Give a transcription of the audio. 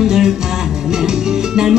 날.